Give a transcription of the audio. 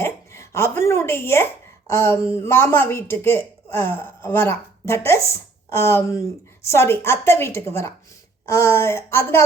அவனுடைய மாமா வீட்டுக்கு வரான். That is, sorry, அத்தை வீட்டுக்கு வரான். அதனால.